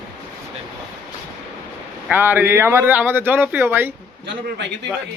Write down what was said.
আর এই আমাদের জনপ্রিয় ভাই, জনপ্রিয় ভাই কিন্তু।